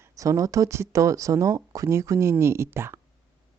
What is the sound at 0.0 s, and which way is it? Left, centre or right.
Speech, right.